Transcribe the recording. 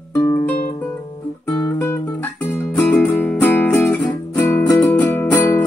(no speech)